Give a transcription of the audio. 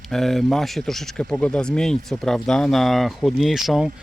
Ma się troszeczkę pogoda zmienić, co prawda, na chłodniejszą.